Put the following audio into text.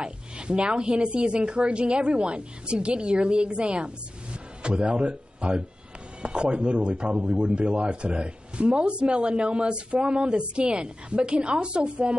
Now Hennessy is encouraging everyone to get yearly exams. Without it, I quite literally probably wouldn't be alive today. Most melanomas form on the skin, but can also form